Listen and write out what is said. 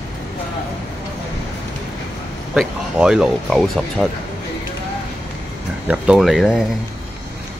碧海路97，入到嚟呢。